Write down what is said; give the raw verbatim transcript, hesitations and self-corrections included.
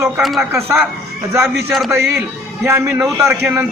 लोकांना कसा जाब विचारता येईल हे आम्ही नऊ तारखेनंतर.